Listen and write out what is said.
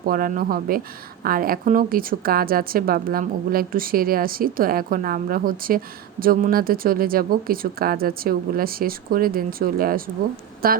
পরানো হবে। আর এখনও কিছু কাজ আছে, ভাবলাম ওগুলো একটু সেরে আসি। তো এখন আমরা হচ্ছে যমুনাতে চলে যাব, কিছু কাজ আছে ওগুলা শেষ করে দেন চলে আসব। তার।